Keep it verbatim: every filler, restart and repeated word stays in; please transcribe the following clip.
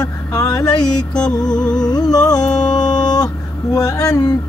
عليك الله وأنت.